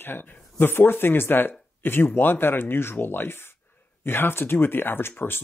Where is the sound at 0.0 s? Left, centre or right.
Left.